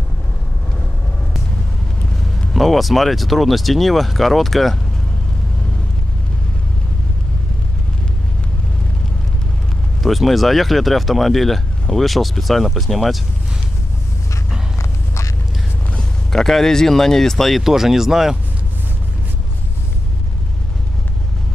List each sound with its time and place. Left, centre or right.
2.1 s speech: centre
10.0 s speech: centre
14.8 s a sound: left
16.3 s speech: centre